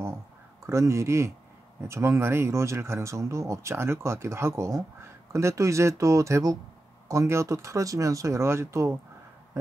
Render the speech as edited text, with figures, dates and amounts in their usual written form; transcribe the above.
그런 일이 조만간에 이루어질 가능성도 없지 않을 것 같기도 하고, 근데 또 이제 또 대북 관계가 또 틀어지면서 여러 가지 또